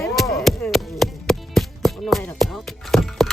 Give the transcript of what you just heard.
เออ บ่น้อยดอกเอา